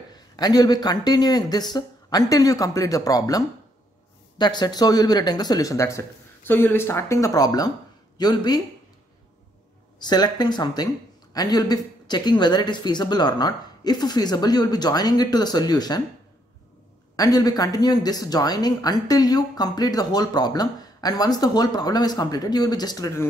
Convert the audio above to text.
And you will be continuing this until you complete the problem. That's it. So you will be writing the solution. That's it. So you will be starting the problem, you will be selecting something and you will be checking whether it is feasible or not. If feasible, you will be joining it to the solution and you will be continuing this joining until you complete the whole problem. And once the whole problem is completed, you will be just writing